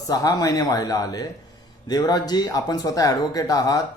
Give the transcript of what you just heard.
6 महिने व्हायला आले. देवराजजी, आपण स्वतः ॲडव्होकेट आहात.